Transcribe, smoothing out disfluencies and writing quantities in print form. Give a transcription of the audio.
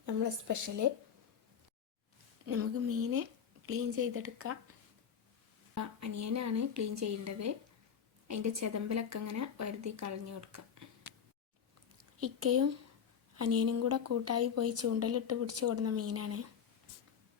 നമ്മളെ സ്പെഷ്യല്. നമുക്ക് മീൻ ക്ലീൻ ചെയ്തെടുക്കാം. അനിയനാണ് ക്ലീൻ ചെയ്യേണ്ടത്. അതിന്റെ ചെതമ്പലൊക്കെ ഇങ്ങനെ വരുതി കളഞ്ഞു കൊടുക്കാം. ഇക്കയും അനിയനും കൂടെ കൂട്ടായി പോയി ചൂണ്ടലിട്ട് പിടിച്ചു കൊടുന്ന മീനാണ്.